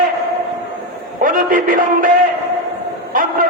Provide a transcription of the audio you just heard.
অনতি বিলম্বে।